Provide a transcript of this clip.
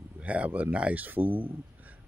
Have a nice food.